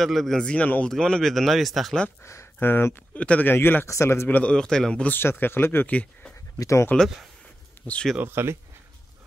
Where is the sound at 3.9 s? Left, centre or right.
Left.